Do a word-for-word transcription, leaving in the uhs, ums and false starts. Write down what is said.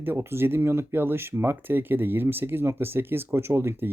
otuz yedi milyonluk bir alış, M A K T K'de yirmi sekiz nokta sekiz, Koç Holding'de.